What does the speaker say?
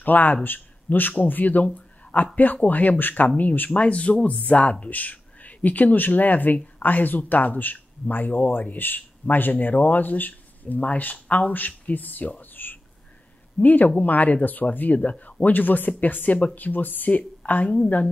Claros nos convidam a percorrermos caminhos mais ousados e que nos levem a resultados maiores, mais generosos e mais auspiciosos. Mire alguma área da sua vida onde você perceba que você ainda